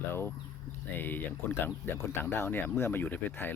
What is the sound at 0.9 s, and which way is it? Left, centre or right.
Speech, left.